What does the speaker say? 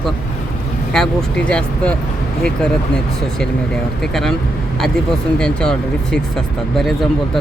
ह्या गोष्टी जास्त हे करत नाहीत सोशल मीडियावरती, कारण आधीपासून त्यांच्या ऑर्डरी फिक्स असतात. बरेच जण बोलतात.